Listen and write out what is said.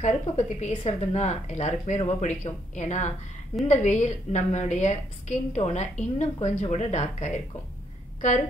கருப்பை பற்றி பேசுறதுன்னா எல்லாருக்குமே ரொம்ப பிடிக்கும். ஏன்னா இந்த வெயில் நம்மளுடைய ஸ்கின் டோனை இன்னும் கொஞ்சம் கூட டார்க்காக இருக்கும். கருப்பு.